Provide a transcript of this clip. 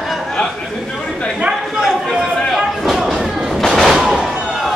I didn't do anything. Get this out.